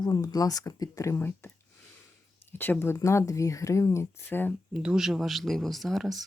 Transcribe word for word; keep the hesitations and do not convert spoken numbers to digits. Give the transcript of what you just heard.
Будь ласка, підтримайте. Хоча б одна-дві гривні — це дуже важливо зараз.